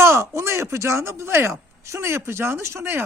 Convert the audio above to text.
Ona yapacağını buna yap. Şuna yapacağını şuna yap.